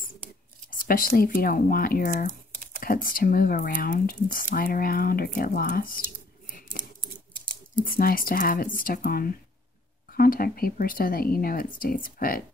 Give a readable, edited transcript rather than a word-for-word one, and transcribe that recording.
Especially if you don't want your cuts to move around and slide around or get lost. It's nice to have it stuck on contact paper so that you know it stays put.